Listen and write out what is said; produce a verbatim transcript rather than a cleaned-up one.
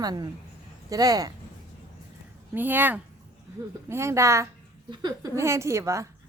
มันจะได้ มีแห้ง มีแห้งดา มีแห้งถีบเหรอ่ะ